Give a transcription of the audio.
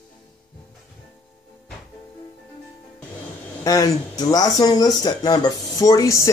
And the last on the list at number 46.